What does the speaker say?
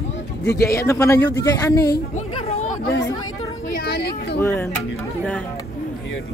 DJ, ano pa na nyo? DJ, ani? Huwag ka ron. Kuya Alik to. Wen, day.